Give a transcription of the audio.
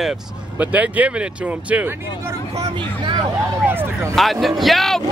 But they're giving it to him too. I need to go to car meet now. Yo!